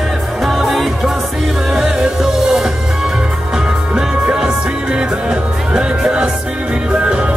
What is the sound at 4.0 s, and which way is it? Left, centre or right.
Music, centre.